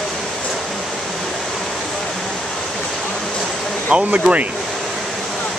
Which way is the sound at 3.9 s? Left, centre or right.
Right.